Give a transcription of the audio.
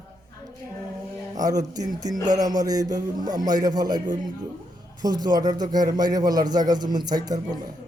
আরও তিনবার আমার এইভাবে মাইরা ফেলাইব। ফজলু অর্ডার তো খায় মাইরা ফেলার জায়গা জমিন চাইতারবো না।